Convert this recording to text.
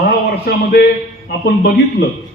10 वर्षामध्ये आपण बघितलं.